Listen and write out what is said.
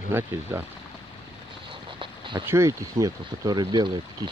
Значит, да. А чё этих нету, которые белые птички?